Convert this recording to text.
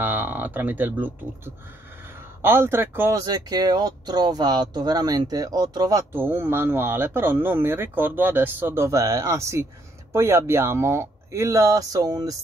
Tramite il Bluetooth. Altre cose che ho trovato, veramente ho trovato un manuale, però non mi ricordo adesso dov'è. Ah sì, poi abbiamo il sound.